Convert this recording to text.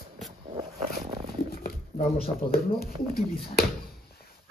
Vamos a poderlo utilizar.